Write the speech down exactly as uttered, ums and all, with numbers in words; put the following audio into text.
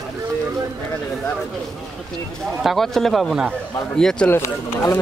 টাকা চলে পাবো না, ইয়ে চলে।